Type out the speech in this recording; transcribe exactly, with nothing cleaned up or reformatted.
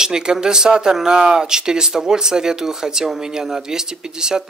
Конденсатор на четыреста вольт советую, хотя у меня на двести пятьдесят.